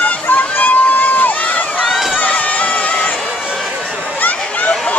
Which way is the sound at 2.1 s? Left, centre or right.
Left.